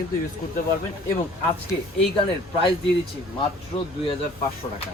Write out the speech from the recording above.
কিন্তু ইউজ করতে পারবেন। এবং আজকে এই গানের প্রাইস দিয়ে দিচ্ছি মাত্র 2500 টাকা।